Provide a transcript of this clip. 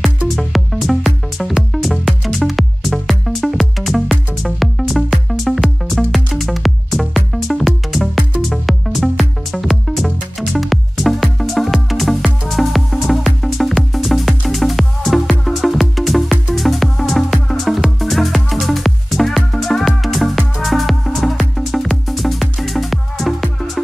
(no speech)